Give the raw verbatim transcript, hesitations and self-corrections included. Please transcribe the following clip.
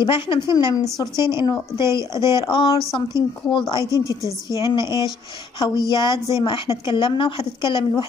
يبقى إحنا فهمنا من الصورتين انه they, there are something called identities. في عنا إيش؟ هويات زي ما إحنا تكلمنا، وحتتكلم الوحدة.